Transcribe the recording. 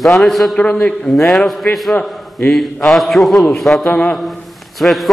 Стане сътрудник, не разписва и аз чух от устата на Цветков.